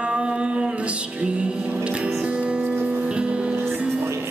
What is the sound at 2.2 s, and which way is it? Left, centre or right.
Music, right.